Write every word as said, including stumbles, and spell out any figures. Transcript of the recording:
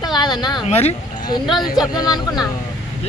కాదన్నా. మరి? ఎన్ని రోజులు చెప్దాం అనుకున్నా.